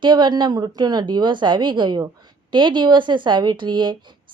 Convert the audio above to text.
સત્યવાનના મૃત્યુનો દિવસ આવી ગયો. તે દિવસે સાવિત્રીએ.